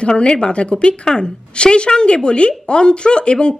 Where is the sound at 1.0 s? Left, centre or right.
Left.